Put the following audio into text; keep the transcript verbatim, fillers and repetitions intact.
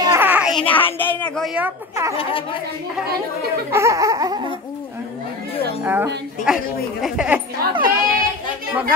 Inahanday na guyop. Oh. Okay.